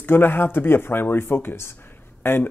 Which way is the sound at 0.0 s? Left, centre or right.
Left.